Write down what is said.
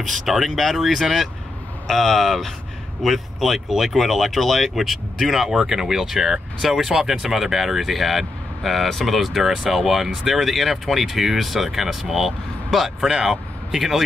Starting batteries in it with like liquid electrolyte, which do not work in a wheelchair. So we swapped in some other batteries he had, some of those Duracell ones. They were the NF22s, so they're kind of small. But for now, he can at least